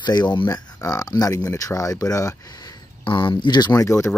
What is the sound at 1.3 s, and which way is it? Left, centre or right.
Speech, left.